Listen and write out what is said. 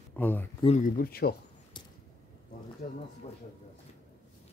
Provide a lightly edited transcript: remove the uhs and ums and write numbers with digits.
Valla gül gübür çok. Bakacağız nasıl başaracağız.